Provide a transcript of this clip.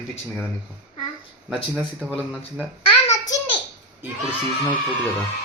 అనిపించింది కదా నీకు? నచ్చిందా సీతాఫలం? నచ్చిందా? నచ్చింది. ఇప్పుడు సీజనల్ ఫ్రూట్ కదా.